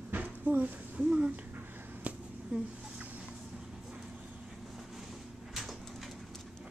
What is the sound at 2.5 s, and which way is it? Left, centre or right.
Speech, right.